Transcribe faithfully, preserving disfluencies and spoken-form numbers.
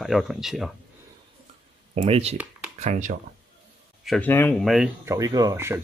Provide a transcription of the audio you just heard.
还要准确啊。我们一起看一下。首先，我们找一个手。